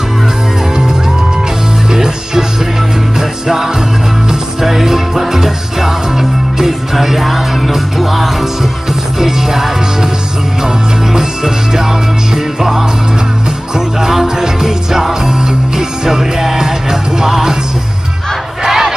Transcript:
И с чужим котенком стою под дождем, ты в нарядном платье встречаешь весну. Мы все ждем чего-то, куда-то идем и все время платим.